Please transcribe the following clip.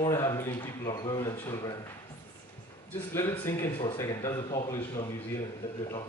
4.5 million people are women and children. Just let it sink in for a second. That's the population of New Zealand that we're talking.